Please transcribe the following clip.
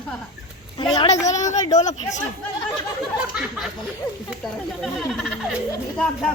अरे एवढा जोरानं डोला फाटशील.